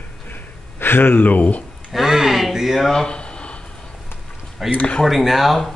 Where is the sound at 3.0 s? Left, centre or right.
Left.